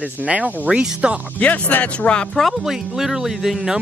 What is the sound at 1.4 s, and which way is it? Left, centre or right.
Speech, left.